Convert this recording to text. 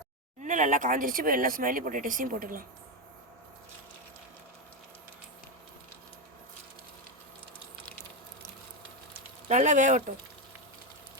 எண்ணெய் நல்லா காஞ்சிருச்சு. இப்போ எல்லா ஸ்மைலி பொட்டேட்டோஸையும் போட்டுக்கலாம். நல்லா வேகட்டும்.